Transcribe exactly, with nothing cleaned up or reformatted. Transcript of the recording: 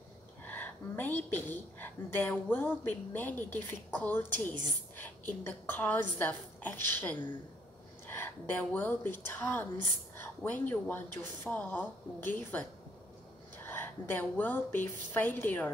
Maybe there will be many difficulties in the course of action. There will be times when you want to fall, give up. There will be failure.